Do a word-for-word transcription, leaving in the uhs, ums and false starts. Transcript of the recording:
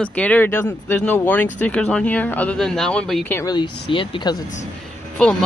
This gator, it doesn't, there's no warning stickers on here other than that one, but you can't really see it because it's full of mud.